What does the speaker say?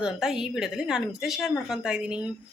ಅಂತ ಈ ವಿಡಿಯೋದಲ್ಲಿ ನಾನು ನಿಮ್ಮ ಜೊತೆ ಶೇರ್ ಮಾಡ್ಕೊತಾ ಇದ್ದೀನಿ.